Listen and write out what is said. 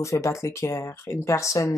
Vous fait battre le cœur, une personne.